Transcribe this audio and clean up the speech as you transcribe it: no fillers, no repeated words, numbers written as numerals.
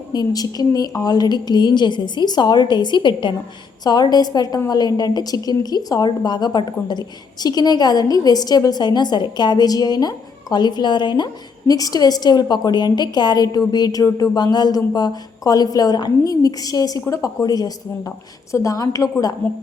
నేను చికెన్ని already clean చేసేసి సాల్ట్ వేసి పెట్టాను. సాల్ట్ వేసి పెట్టడం వల్ల ఏంటంటే చికెన్కి సాల్ట్ బాగా పట్టుకుంటుంది. చికెనే కాదండి, వెజిటేబుల్స్ అయినా సరే, క్యాబేజీ అయినా కాలీఫ్లవర్ అయినా మిక్స్డ్ వెజిటేబుల్ పకోడీ అంటే క్యారెట్, బీట్రూట్, బంగాళదుంప, కాలీఫ్లవర్ అన్నీ మిక్స్ చేసి కూడా పకోడీ చేస్తూ ఉంటాం. సో దాంట్లో కూడా.